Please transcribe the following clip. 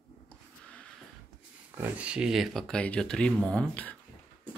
В квартире пока идет ремонт.